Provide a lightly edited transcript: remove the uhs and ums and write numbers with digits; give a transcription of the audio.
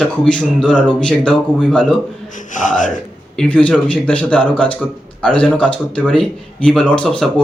খুবই সুন্দর আর অভিষেক দাও খুবই ভালো। আর ইন ফিউচার অভিষেক দার সাথে আরও যেন কাজ করতে পারি। Give a lots of support.